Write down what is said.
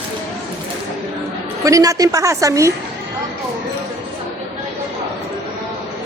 Kunin natin pa, Hasami.